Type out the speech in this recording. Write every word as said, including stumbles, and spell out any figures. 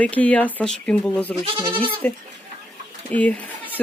Великі ясла, щоб їм було зручно їсти. І.